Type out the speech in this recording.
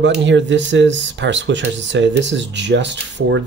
Button here, this is power switch, I should say. This is just for